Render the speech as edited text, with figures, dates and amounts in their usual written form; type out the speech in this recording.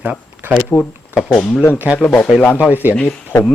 ครับ ใครพูดกับผมเรื่อง Cat แล้วบอกไปร้านท่อไอเสียนี่ผม